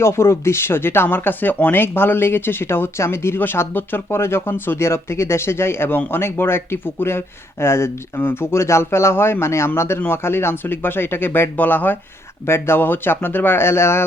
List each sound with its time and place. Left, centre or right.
0.0 s speech: left